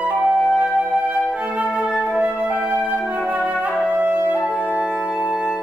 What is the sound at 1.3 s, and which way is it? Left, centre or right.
Flute, right.